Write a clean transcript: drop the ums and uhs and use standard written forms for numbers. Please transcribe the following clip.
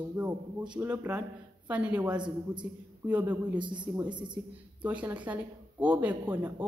Uke waphupha ushukela o-brown, kufanele wazi ukuthi kuyobe kuyilesi simo esithi kuyohlala kuhlale kube khona.